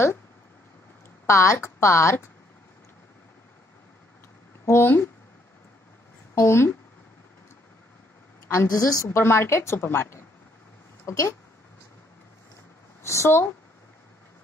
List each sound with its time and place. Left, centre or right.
1.2 s speech: left
4.6 s a woman's voice: left
6.3 s a woman's voice: left
8.6 s a woman's voice: left
9.1 s a woman's voice: left
13.0 s a woman's voice: left